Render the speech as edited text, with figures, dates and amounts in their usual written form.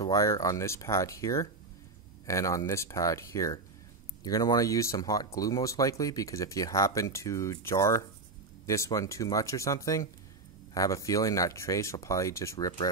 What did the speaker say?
The wire on this pad here and on this pad here. You're going to want to use some hot glue most likely, because if you happen to jar this one too much or something, I have a feeling that trace will probably just rip right